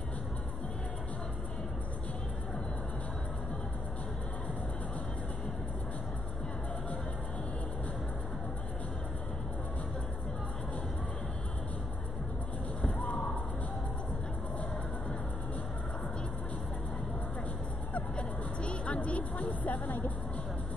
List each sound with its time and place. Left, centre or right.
12.8 s basketball bounce: left
18.1 s music: left